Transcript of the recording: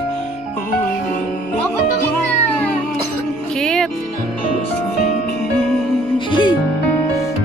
Paputukin na! Kit.